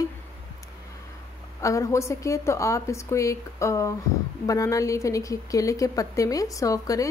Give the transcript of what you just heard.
अगर हो सके तो आप इसको एक बनाना लीफ यानी कि केले के पत्ते में सर्व करें।